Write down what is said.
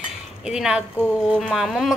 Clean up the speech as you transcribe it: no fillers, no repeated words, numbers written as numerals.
ఇది నాకు మా అమ్మమ్మ.